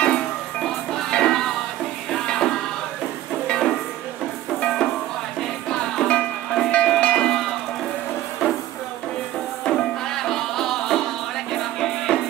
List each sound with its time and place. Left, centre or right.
0.6 s music: centre
3.4 s a sound: centre
4.6 s music: centre
9.7 s music: centre